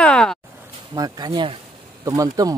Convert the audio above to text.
Makanya teman-teman.